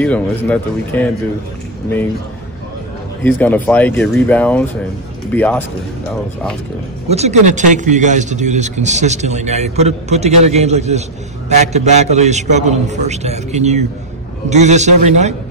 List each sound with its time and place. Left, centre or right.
0.0 s speech: centre
3.3 s speech: centre
7.1 s a man's voice: centre